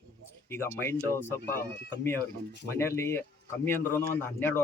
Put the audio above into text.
ಈಗ ಮೈಂಡು ಸ್ವಲ್ಪ ಕಮ್ಮಿ ಅವ್ರಿಗೆ. ಮನೆಯಲ್ಲಿ ಕಮ್ಮಿ ಅಂದ್ರೂ ಒಂದು 12.